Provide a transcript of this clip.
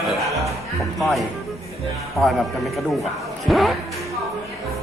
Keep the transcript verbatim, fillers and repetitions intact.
ผมต่อย ต่อยแบบกันเป็นกระดูกอ่ะคิดเอา